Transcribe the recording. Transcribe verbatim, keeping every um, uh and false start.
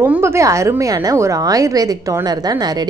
ரொம்பவே அருமையான ஒரு ஆயுர்வேதிக் டோனர் தான் நான் ரெடி.